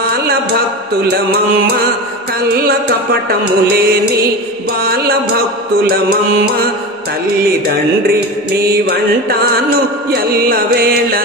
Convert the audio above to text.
బాలభక్తులమమ్మ కల్ల కపటములేని బాలభక్తులమమ్మ తల్లిదండ్రి నీ వంటాను ఎల్లవేళ.